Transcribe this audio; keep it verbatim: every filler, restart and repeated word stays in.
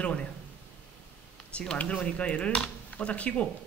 들어오네요. 지금 안 들어오니까 얘를 꺼다 키고.